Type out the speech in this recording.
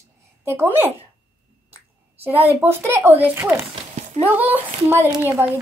De comer. ¿Será de postre o después? Luego, madre mía, paquete.